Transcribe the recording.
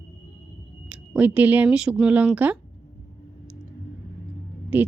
ওই তেলে আমি শুকনো লঙ্কা,